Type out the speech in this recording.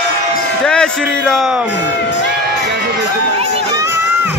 Jai Shri Ram.